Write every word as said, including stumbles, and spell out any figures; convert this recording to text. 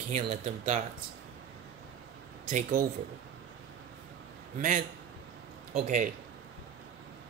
Can't let them thoughts take over. Imagine, okay.